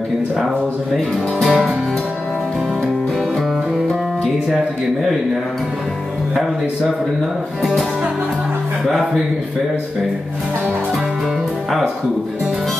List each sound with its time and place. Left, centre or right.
1.4 s music: centre